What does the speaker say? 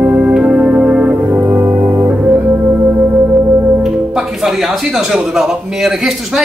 Pak je variatie, dan zullen er wel wat meer registers bij.